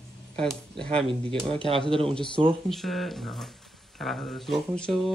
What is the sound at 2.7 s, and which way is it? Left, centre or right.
Speech, centre.